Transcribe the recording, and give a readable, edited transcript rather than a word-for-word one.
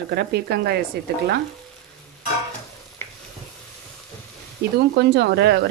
இருக்கிற பீர்க்கங்காயை சேர்த்துக்கலாம். இதுவும் கொஞ்சம் ஒரு